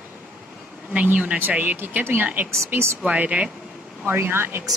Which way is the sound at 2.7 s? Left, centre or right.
Right.